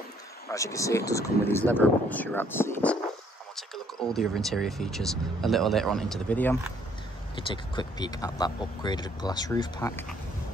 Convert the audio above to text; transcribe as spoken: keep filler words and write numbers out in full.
As you can see, it does come with these leather upholstery wrapped seats. And we'll take a look at all the other interior features a little later on into the video. You can take a quick peek at that upgraded glass roof pack.